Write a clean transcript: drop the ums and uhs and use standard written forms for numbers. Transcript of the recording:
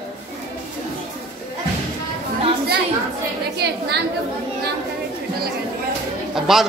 देखिए नाम का छोटा लगा। अब बाद।